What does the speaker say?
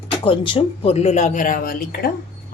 కొంచెం పొర్లులాగా రావాలి ఇక్కడ.